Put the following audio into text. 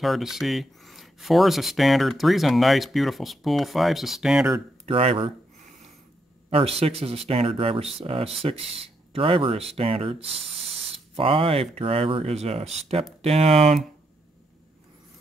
Hard to see. 4 is a standard. 3 is a nice, beautiful spool. 5 is a standard driver. Or 6 is a standard driver. 6 driver is standard. 5 driver is a step down.